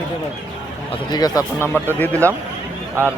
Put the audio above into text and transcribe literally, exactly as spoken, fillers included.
আচ্ছা ঠিক আছে, আপনার নাম্বারটা দিয়ে দিলাম। আর।